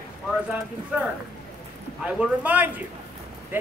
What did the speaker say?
As far as I'm concerned. I will remind you.